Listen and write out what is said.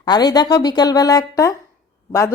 আর এই দেখো বিকেলবেলা একটা বাদুড়।